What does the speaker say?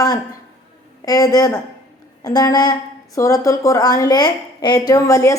ഏത്? എന്താണ്? സൂറത്തുൽ ഖുർആനിലെ ഏറ്റവും വലിയ